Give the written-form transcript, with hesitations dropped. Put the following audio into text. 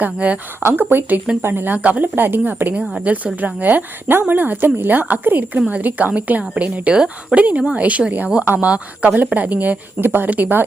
இருக்காங்க, அங்க போய் ட்ரீட்மெண்ட் பண்ணலாம், கவலைப்படாதீங்க அப்படின்னு ஆறுதல் சொல்றாங்க. நாமளும் அத்தை மேல அக்கறை இருக்கிற மாதிரி காமிக்கலாம் அப்படின்னுட்டு உடனே நம்ம ஐஸ்வர்யாவும் ஆமா கவலைப்படாதீங்க, இங்க பாரு தீபா,